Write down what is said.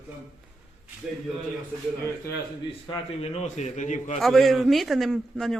Там день його треба собирати. Треба з хати виносить, а тоді в хату. А ви вмієте ним на ньому?